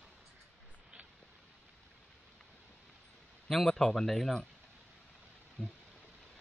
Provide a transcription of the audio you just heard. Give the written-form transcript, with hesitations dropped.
ยังบ่เฒ่าปานใดพี่น้อง นี่